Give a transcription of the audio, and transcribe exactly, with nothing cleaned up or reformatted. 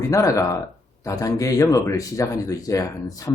우리나라가 다단계 영업을 시작한 지도 이제 한 삼.